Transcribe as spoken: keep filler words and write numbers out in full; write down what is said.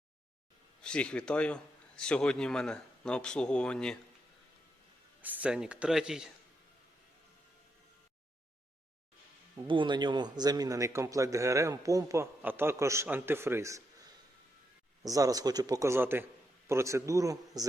Всіх вітаю! Сьогодні в мене на обслуговуванні Сценік третій. Був на ньому замінений комплект Г Р М, помпа, а також антифриз. Зараз хочу показати процедуру.